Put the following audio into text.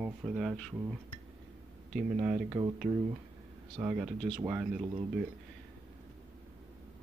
For the actual Demon Eye to go through, so I got to just widen it a little bit.